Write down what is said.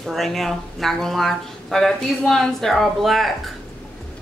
For right now, not gonna lie. So I got these ones, they're all black.